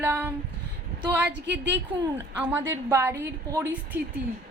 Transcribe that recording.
তো আজকে দেখুন আমাদের বাড়ির পরিস্থিতি।